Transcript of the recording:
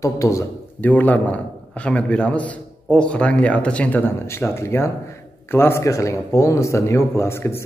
Top-toza. Devorlar mana ahamiyat beramiz. Oq rangli оттечениеdan ishlatilgan, klassika qilingan, полностью neoklassika.